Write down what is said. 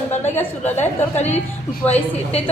লাগে চুলায় তরকারি বয়াইছি।